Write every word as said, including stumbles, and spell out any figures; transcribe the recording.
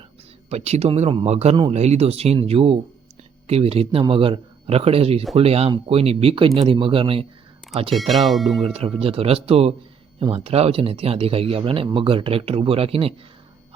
પછી તો મિત્રો મગરનું લઈ લીધો સીન. જુઓ કેવી રીતના મગર રખડે છે ખુલ્લે આમ, કોઈની બીક જ નથી મગરને. આ છે તળાવ, ડુંગર તરફ જતો રસ્તો, એમાં તળાવ છે ને ત્યાં દેખાઈ ગયા આપણને મગર ટ્રેક્ટર ઊભો રાખીને.